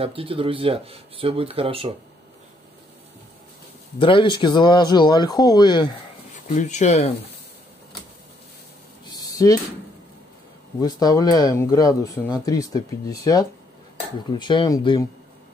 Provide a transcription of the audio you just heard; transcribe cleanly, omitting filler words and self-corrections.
Коптите, друзья, все будет хорошо. Дровишки заложил ольховые. Включаем сеть. Выставляем градусы на 350 и включаем дым.